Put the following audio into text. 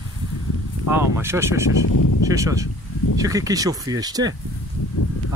ها هما، شوف شوف شوف شوف شوف شوف كي كيشوف فيا، شتيه.